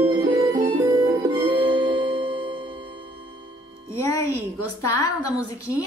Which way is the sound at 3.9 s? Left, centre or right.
Centre.